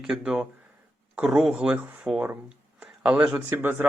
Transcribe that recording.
До круглих форм. Але ж оці.